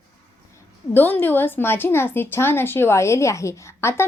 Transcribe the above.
2 दिवस माझी नाचणी छान अशी वाळलेली आहे. आता.